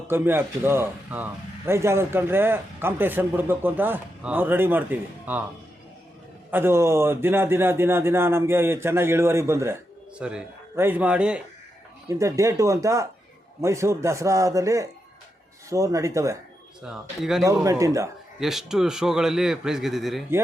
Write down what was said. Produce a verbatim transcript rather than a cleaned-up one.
ಕಮ್ಮಿ ಆಗ್ತದೋ ಹಾಂ ರೈಸ್ ಆಗೋದು ಕಂಡ್ರೆ ಕಾಂಪಿಟೇಷನ್ ಬಿಡಬೇಕು ಅಂತ ನಾವು ರೆಡಿ ಮಾಡ್ತೀವಿ. ಹಾಂ ಅದು ದಿನ ದಿನ ದಿನ ದಿನ ನಮಗೆ ಚೆನ್ನಾಗಿ ಇಳುವರಿ ಬಂದರೆ ಸರಿ. ರೈಸ್ ಮಾಡಿ ಇಂಥ ಡೇಟು ಅಂತ ಮೈಸೂರು ದಸರಾದಲ್ಲಿ ಶೋ ನಡೀತವೆ. ಸ- ಈಗ ನೀವು ಗೌರ್ಮೆಂಟಿಂದ. ಎಷ್ಟು ಶೋಗಳಲ್ಲಿ ಪ್ರೈಸ್ ಗೆದ್ದಿದ್ದೀರಿ?